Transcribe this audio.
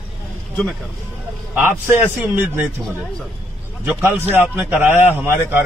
जो मैं कर रहा हूँ। आपसे ऐसी उम्मीद नहीं थी मुझे, जो कल से आपने कराया हमारे।